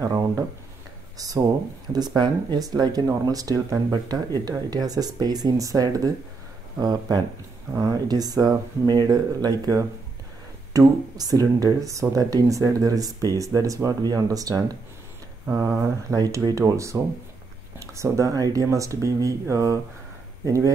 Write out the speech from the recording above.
around. So this pan is like a normal steel pan, but it has a space inside the pan. It is made like two cylinders, so that inside there is space. That is what we understand. Lightweight also. So the idea must be we anyway.